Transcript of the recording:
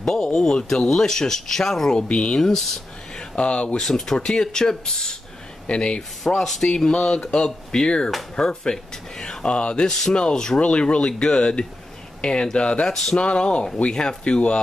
Bowl of delicious charro beans with some tortilla chips and a frosty mug of beer. Perfect. This smells really, really good. And that's not all. We have to